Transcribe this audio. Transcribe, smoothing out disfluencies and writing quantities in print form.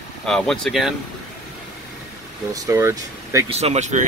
Once again, little storage. Thank you so much for your